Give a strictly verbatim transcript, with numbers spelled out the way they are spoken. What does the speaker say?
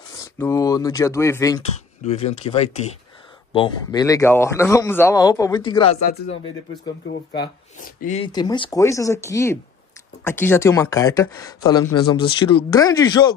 No, no dia do evento, do evento que vai ter. Bom, bem legal, ó. Nós vamos usar uma roupa muito engraçada, vocês vão ver depois como que eu vou ficar. E tem mais coisas aqui. Aqui já tem uma carta falando que nós vamos assistir o grande jogo.